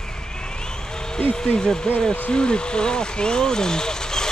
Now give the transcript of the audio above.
These things are better suited for off-road and